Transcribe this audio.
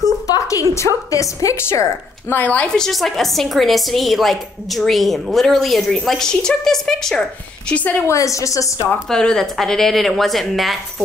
Who fucking took this picture? My life is just like a synchronicity, like dream, literally a dream. Like, she took this picture. She said it was just a stock photo that's edited and it wasn't meant for.